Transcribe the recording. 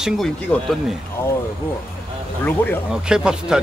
친구 인기가 어떻니? 뭐 글로벌이야. 케이팝 스타.